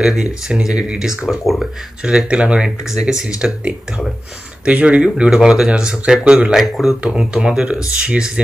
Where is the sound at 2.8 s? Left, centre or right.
Centre.